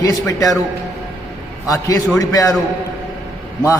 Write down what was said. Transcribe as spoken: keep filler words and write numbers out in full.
Case పెట్టారు. ఆ case ఓడిపోయారు. మా.